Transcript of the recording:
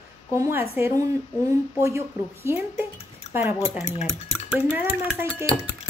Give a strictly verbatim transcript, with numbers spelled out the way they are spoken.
Cómo hacer un, un pollo crujiente para botanear. Pues nada más hay que